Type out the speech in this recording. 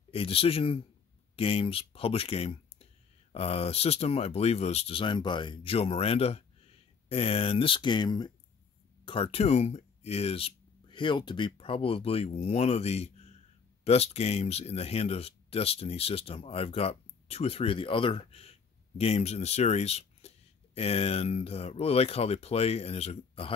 A Decision Games published game. System, I believe, was designed by Joe Miranda. And this game, Khartoum, is hailed to be probably one of the best games in the Hand of Destiny system. I've got two or three of the other games in the series and really like how they play, and there's a high